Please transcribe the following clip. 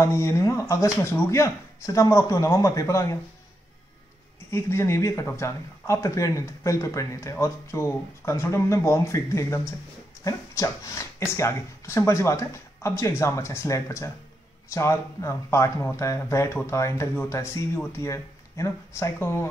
नहीं, ये नहीं हुआ। अगस्त में शुरू किया, सितंबर अक्टूबर नवंबर पेपर आ गया। एक रीजन ये भी है कट ऑफ जाने का, आप प्रिपेयर नहीं थे, वेल प्रिपेयर नहीं थे, और जो कंसल्टेंट ने बॉम्ब फेंक दिया एकदम से, है ना। चल इसके आगे तो सिंपल सी बात है, अब जो एग्जाम बचा है, स्लैट बचा है, 4 पार्ट में होता है, वैट होता है, इंटरव्यू होता है, सीवी होती है, you know, psycho.